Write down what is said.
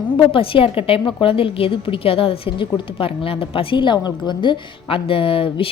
ரொம்ப பசியாக இருக்க டைமில் குழந்தைகளுக்கு எது பிடிக்காதோ அதை செஞ்சு கொடுத்து பாருங்களேன். அந்த பசியில் அவங்களுக்கு வந்து அந்த